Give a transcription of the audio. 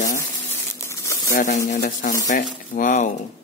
Ya, barangnya udah sampai. Wow.